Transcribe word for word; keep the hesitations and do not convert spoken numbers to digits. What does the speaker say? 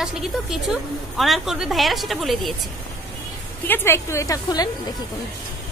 আসলে কিন্তু কিছু অনার করবে ভাইয়ারা, সেটা বলে দিয়েছে। ঠিক আছে ভাই, একটু এটা খুলেন দেখি কোন।